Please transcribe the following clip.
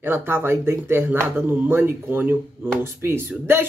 Ela estava ainda internada no manicômio, no hospício. Deixa